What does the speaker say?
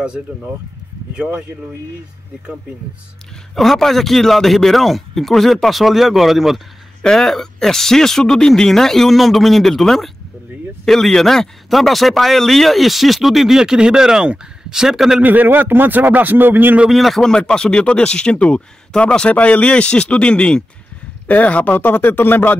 Juazeiro do Norte, Jorge Luiz de Campinas. O rapaz aqui lá de Ribeirão, inclusive ele passou ali agora, de modo. É Cício do Dindim, né? E o nome do menino dele, tu lembra? Elias. Elia, né? Então um abraço aí pra Elia e Cício do Dindim aqui de Ribeirão. Sempre quando ele me vê, ele, ué, tu manda um abraço meu menino acabando, mas passa o dia todo assistindo tu. Então um abraço aí pra Elia e Cício do Dindim. É, rapaz, eu tava tentando lembrar.